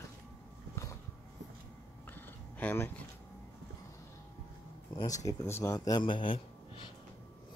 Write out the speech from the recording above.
Hammock. Landscaping is not that bad.